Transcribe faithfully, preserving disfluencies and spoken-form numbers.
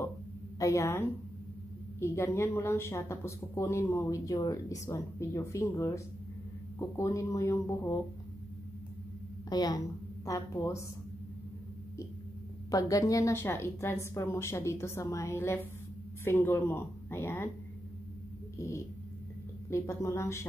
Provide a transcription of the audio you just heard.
Ayan. I-ganyan mo lang siya. Tapos kukunin mo with your, this one, with your fingers. Kukunin mo yung buhok. Ayan. Tapos, pag ganyan na siya, i-transfer mo siya dito sa may left finger mo. Ayan. I-lipat mo lang siya.